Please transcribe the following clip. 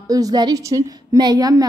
Özləri üçün müəyyən.